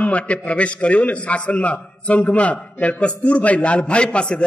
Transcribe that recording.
માટે પ્રવેશ કર્યો ને શાસનમાં, સંઘમાં, ત્યારે કસ્તુરભાઈ લાલભાઈ પાસે ગયા.